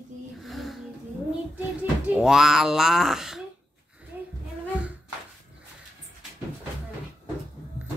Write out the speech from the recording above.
Walah.